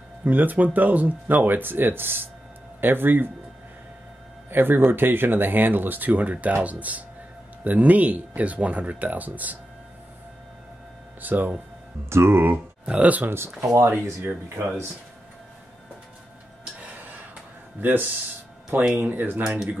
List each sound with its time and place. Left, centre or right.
0.2 s speech: right
4.5 s speech: right
11.1 s speech: right
12.1 s speech: right
12.8 s speech: right
13.3 s speech: right
13.7 s speech: right
14.2 s speech: right
17.7 s speech: right